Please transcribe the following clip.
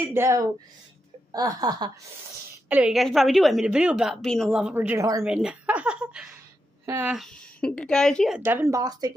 No. Anyway, you guys probably do. I made a video about being in love with Richard Harmon. Guys, yeah, Devon Bostick.